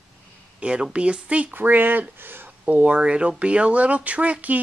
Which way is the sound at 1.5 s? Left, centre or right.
Right.